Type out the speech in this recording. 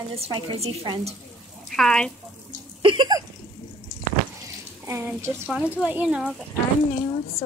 And this is my crazy friend. Hi. And just wanted to let you know that I'm new, so.